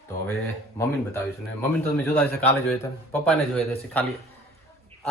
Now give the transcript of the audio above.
તો હવે મમ્મીને બતાવીશું ને મમ્મીને તો તમે જોતા હશે, કાલે જોઈએ તો પપ્પાને જોઈએ તો ખાલી.